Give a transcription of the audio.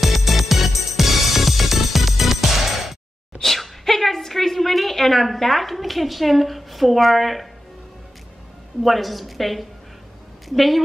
Hey guys, it's Crazy Winnie, and I'm back in the kitchen for, what is this, baking?